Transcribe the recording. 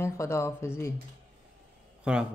خداحافظی. خداحافظ.